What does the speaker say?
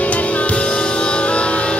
(no speech)